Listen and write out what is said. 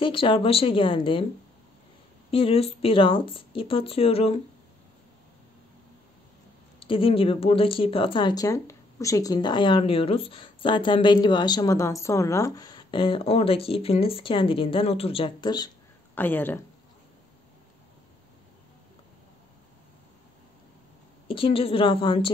Tekrar başa geldim. Bir üst bir alt ip atıyorum. Dediğim gibi buradaki ipi atarken bu şekilde ayarlıyoruz. Zaten belli bir aşamadan sonra oradaki ipiniz kendiliğinden oturacaktır ayarı. İkinci zürafanın